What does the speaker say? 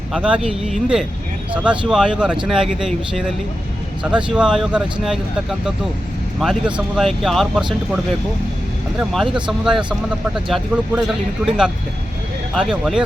ಹಾಗಾಗಿ ಈ ಹಿಂದೆ ಸದಾಶಿವ ಆಯೋಗ ರಚನೆಯಾಗಿದೆ. ಈ ವಿಷಯದಲ್ಲಿ ಸದಾಶಿವ ಆಯೋಗ ರಚನೆ ಆಗಿರ್ತಕ್ಕಂಥದ್ದು ಮಾದಿಗ ಸಮುದಾಯಕ್ಕೆ 6% ಕೊಡಬೇಕು. ಅಂದರೆ ಮಾದಿಗ ಸಮುದಾಯ ಸಂಬಂಧಪಟ್ಟ ಜಾತಿಗಳು ಕೂಡ ಇದರಲ್ಲಿ ಇನ್ಕ್ಲೂಡಿಂಗ್ ಆಗ್ತದೆ. ಹಾಗೆ ವಲಯ.